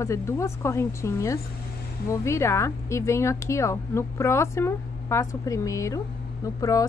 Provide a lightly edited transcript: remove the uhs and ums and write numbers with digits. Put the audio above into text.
Fazer duas correntinhas, vou virar e venho aqui, ó, no próximo, passo o primeiro, no próximo.